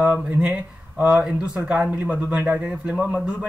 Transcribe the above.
इन्हें इंदु सरकार मिली मधुर भंडारकर की फिल्म, और मधुर।